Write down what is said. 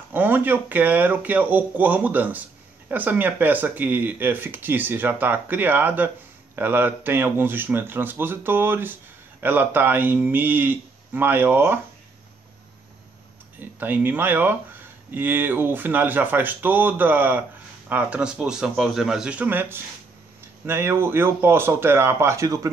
Onde eu quero que ocorra a mudança. Essa minha peça aqui é fictícia, já está criada, ela tem alguns instrumentos transpositores, ela está em Mi maior, está em Mi maior, e o Finale já faz toda a transposição para os demais instrumentos, né? Eu posso alterar a partir do